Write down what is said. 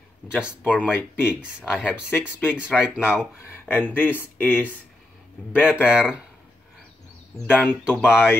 Just for my pigs. I have 6 pigs right now, and this is better than to buy.